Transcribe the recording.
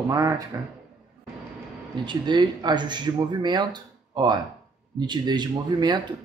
Automática, nitidez, ajuste de movimento, ó, nitidez de movimento.